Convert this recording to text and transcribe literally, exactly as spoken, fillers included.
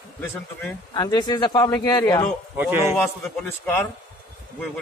Listen to me. And this is the public area. Follow, Okay. follow us to the police car. We will.